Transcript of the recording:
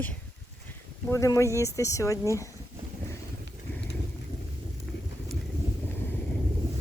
Будемо їсти сьогодні.